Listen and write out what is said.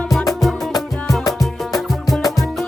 আমার বন্ধুরা, রাসেল বলে মাটি।